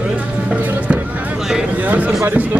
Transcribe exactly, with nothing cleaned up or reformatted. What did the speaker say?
Yeah, somebody stole.